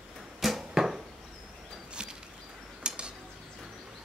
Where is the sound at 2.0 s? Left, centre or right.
Right.